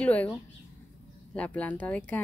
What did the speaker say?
Luego la planta de caña.